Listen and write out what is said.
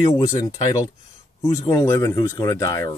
Was entitled, Who's Going to Live and Who's Going to Die, or